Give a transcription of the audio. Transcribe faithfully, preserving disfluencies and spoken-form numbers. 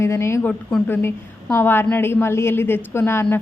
మీదనే కొట్టుకుంటుంది. మా వారిని అడిగి మళ్ళీ వెళ్ళి తెచ్చుకున్నా అన్న.